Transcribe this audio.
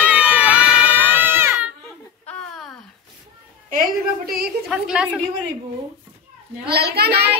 ए भी बाबा ये first class. Video बनेबू। ललका।